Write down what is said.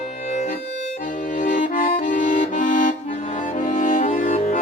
(no speech)